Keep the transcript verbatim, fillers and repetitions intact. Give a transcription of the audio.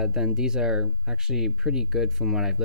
Then these are actually pretty good from what I've